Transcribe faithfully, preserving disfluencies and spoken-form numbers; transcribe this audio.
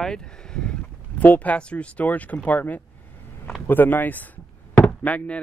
Full pass-through storage compartment with a nice magnetic.